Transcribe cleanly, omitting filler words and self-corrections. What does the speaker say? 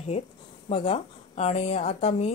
आहेत बघा. आणि आता मी